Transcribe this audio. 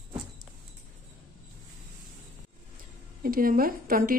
இது நம்ம 20.